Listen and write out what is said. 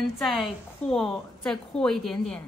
再扩一点点。